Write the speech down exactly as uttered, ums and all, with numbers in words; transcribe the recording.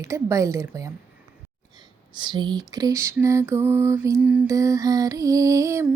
అయితే బయలుదేరిపోయాం. శ్రీకృష్ణ గోవింద హరే.